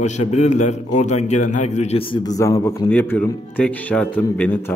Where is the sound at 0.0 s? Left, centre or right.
Left.